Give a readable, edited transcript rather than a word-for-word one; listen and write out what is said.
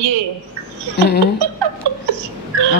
Y.